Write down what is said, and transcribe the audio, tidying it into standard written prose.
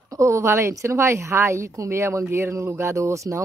Ô, Valente, você não vai errar aí comer a mangueira no lugar do osso, não.